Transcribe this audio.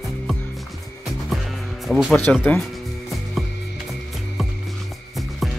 अब ऊपर चलते हैं।